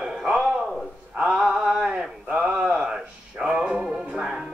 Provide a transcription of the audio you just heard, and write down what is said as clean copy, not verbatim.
'Cause I'm the showman.